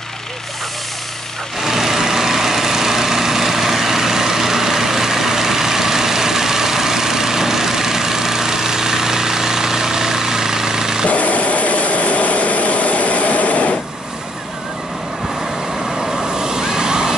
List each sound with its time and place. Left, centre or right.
1.6 s vehicle: centre
11.1 s vehicle: left
16.3 s waves: centre